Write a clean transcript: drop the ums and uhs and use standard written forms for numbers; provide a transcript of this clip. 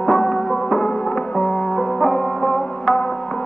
(no speech)